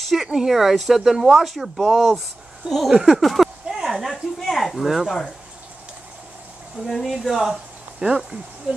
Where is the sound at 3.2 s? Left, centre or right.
Centre.